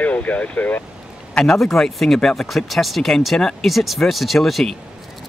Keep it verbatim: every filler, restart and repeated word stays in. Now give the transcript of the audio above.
All go to. Another great thing about the Cliptastic antenna is its versatility.